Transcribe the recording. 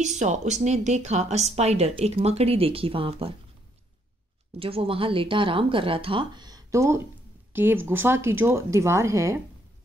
Saw, उसने देखा, a spider, एक मकड़ी देखी वहां पर। जब वो वहां लेटा आराम कर रहा था तो केव, गुफा की जो दीवार है।